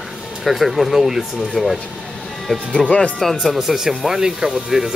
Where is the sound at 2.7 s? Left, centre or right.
Left.